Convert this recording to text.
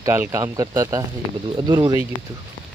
કાલ કામ કરતા હતા એ બધું અધૂરું રહી ગયું હતું.